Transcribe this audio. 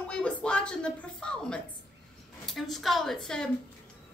We was watching the performance, and Scarlett said,